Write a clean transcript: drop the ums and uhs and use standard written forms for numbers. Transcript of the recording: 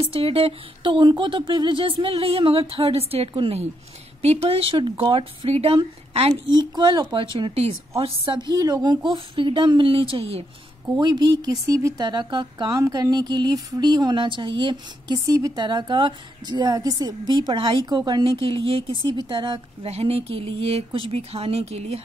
State है तो उनको तो प्रिविलेजेस मिल रही है मगर थर्ड स्टेट को नहीं। People should got freedom and equal opportunities, और सभी लोगों को फ्रीडम मिलनी चाहिए। कोई भी किसी भी तरह का काम करने के लिए फ्री होना चाहिए, किसी भी तरह का किसी भी पढ़ाई को करने के लिए, किसी भी तरह रहने के लिए, कुछ भी खाने के लिए।